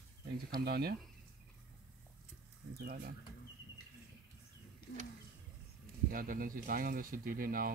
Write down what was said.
Going to come down here? Going to lie down. Yeah, Dylan, she's lying on the Xidulu now.